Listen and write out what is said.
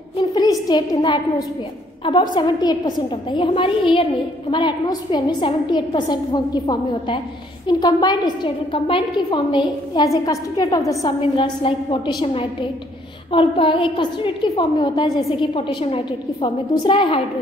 In free state in the atmosphere about 78% होता है। ये हमारी एयर में, हमारे एटमॉस्फेयर में 78% की फॉर्म में होता है। In combined state, combined की फॉर्म में as a constituent of the some minerals like potassium nitrate, और एक कंस्टिट्यूएंट की फॉर्म में होता है जैसे कि पोटेशियम नाइट्रेट की फॉर्म में। दूसरा है।